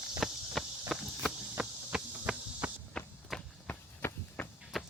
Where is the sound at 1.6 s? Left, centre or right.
Centre.